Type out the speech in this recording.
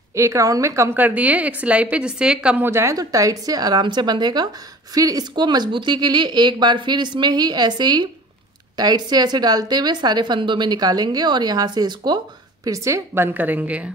एक राउंड में कम कर दिए एक सिलाई पे, जिससे कम हो जाए तो टाइट से आराम से बंधेगा। फिर इसको मजबूती के लिए एक बार फिर इसमें ही ऐसे ही टाइट से ऐसे डालते हुए सारे फंदों में निकालेंगे और यहाँ से इसको फिर से बंद करेंगे।